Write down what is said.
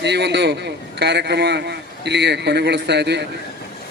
ಈ ಒಂದು ಕಾರ್ಯಕ್ರಮ ಇಲ್ಲಿಗೆ ಕೊನೆಗೊಳಿಸ್ತಾ ಇದ್ವಿ.